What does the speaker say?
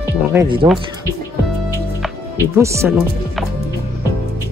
Ouais, dis donc. Il est beau ce salon.